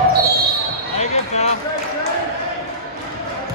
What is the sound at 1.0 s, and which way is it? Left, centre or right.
Basketball bounce, centre.